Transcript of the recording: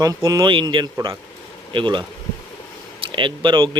সম্পূর্ণ Indian product এগুলা, একবার।